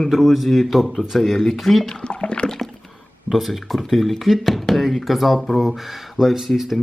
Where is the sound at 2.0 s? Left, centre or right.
Left.